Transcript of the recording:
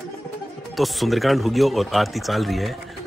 तो सुंदरकांड हो गयो और आरती चाल रही है।